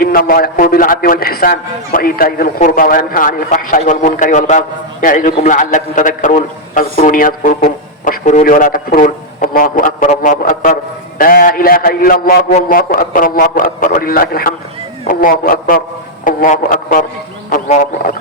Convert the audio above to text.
إن الله يأمر بالعدل والإحسان وإيتاء ذي القربى وينهى عن الفحشاء والمنكر والبغي يعظكم لعلكم تذكرون. فاذكروني أذكركم واشكروا لي ولا تكفرون. الله أكبر، الله أكبر، لا إله إلا الله، والله أكبر، الله أكبر، ولله الحمد. الله أكبر، الله أكبر، الله أكبر.